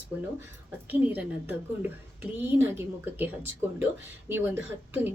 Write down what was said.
Spoon ಅಕ್ಕಿ ನೀರನ್ನು ತಗೊಂಡು ಕ್ಲೀನಾಗಿ ಮುಖಕ್ಕೆ ಹಚ್ಕೊಂಡು ನೀವೊಂದು 10 ನಿಮಿಷ.